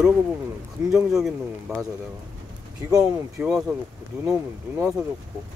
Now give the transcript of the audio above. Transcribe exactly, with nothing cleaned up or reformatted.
그러고 보면 긍정적인 놈은 맞아. 내가 비가 오면 비 와서 좋고 눈 오면 눈 와서 좋고.